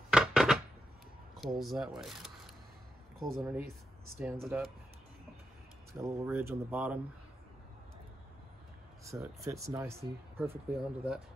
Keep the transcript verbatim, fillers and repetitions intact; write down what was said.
Coals that way. Coals underneath, stands it up. It's got a little ridge on the bottom, so it fits nicely, perfectly onto that.